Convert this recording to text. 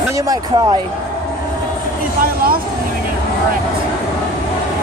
Then you might cry. If I lost, I'm gonna get wrecked.